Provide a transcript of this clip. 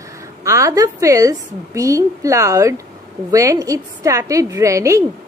Are the fields being ploughed when it started raining?